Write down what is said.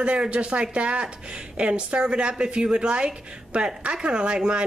There just like that, and serve it up if you would like, but I kind of like mine.